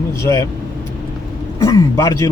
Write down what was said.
Że bardziej.